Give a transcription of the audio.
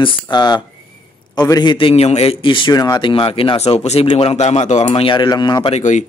Overheating yung issue ng ating makina. So posibleng walang tama to. Ang nangyari lang mga parekoy,